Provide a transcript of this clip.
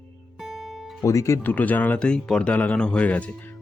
ওদিকের দুটো জানালাতেই পর্দা লাগানো হয়ে গেছে।